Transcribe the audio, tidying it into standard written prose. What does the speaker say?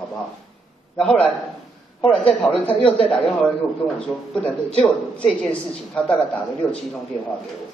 好不好？那后来再讨论，他又再打电话来跟我说不能对，结果这件事情他大概打了六七通电话给我。